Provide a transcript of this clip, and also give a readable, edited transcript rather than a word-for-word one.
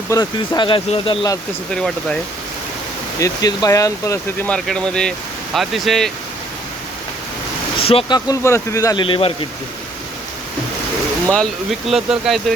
परिस्थिती सांगायचं सुद्धा त्यांना आज कशी तरी वाटत आहे. इतकीच भयान परिस्थिती मार्केटमध्ये, अतिशय शोकाकुल परिस्थिती झालेली आहे मार्केटची. माल विकलं तर काहीतरी.